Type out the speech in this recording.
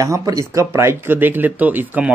यहाँ पर इसका प्राइस को देख ले तो इसका।